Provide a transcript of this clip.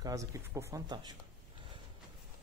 Casa aqui ficou fantástica.